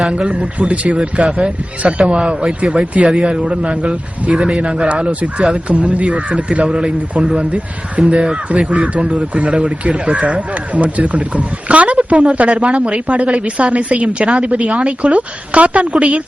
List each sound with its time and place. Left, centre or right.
0.1 s speech: right
4.4 s speech: centre
4.6 s speech: right